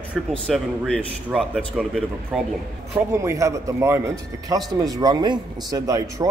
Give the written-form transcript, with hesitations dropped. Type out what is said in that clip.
777 rear strut that's got a bit of a problem. Problem we have at the moment, the customers rung me and said they tried